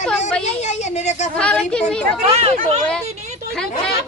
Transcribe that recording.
तो भाई सारा दिन ही।